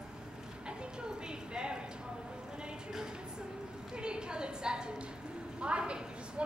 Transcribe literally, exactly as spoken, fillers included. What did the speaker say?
I think it will be very tolerable when I trim it with some pretty colored satin. I think you just want.